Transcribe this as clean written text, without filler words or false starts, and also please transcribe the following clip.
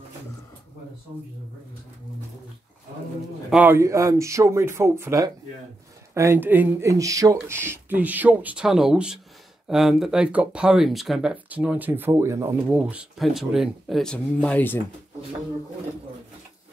Where the soldiers have written something on the walls. Oh, Shortmead Fort for that. Yeah. And in the Shorts tunnels, that they've got poems going back to 1940 on the walls, penciled in. It's amazing. Non-recorded poems.